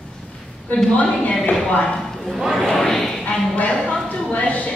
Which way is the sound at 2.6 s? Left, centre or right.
Centre.